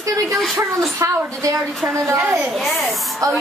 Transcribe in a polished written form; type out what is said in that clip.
Gonna go turn on the power. Did they already turn it on? Yes. Oh.